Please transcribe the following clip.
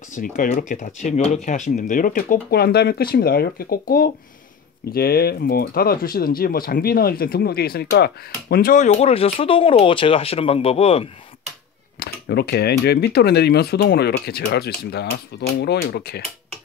이렇게 닫힘 이렇게 하시면 됩니다. 이렇게 꼽고 난 다음에 끝입니다. 이렇게 꼽고 이제 뭐 닫아 주시든지, 뭐 장비는 일단 등록되어 있으니까 먼저 요거를 이제 수동으로 제거하시는 방법은 이렇게 이제 밑으로 내리면 수동으로 이렇게 제거할 수 있습니다. 수동으로 이렇게.